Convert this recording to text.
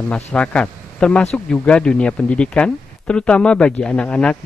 Masyarakat, termasuk juga dunia pendidikan, terutama bagi anak-anak.